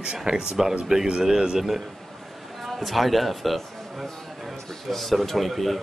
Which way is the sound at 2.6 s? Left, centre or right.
Centre.